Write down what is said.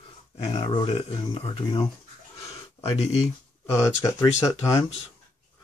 And I wrote it in Arduino IDE. It's got 3 set times.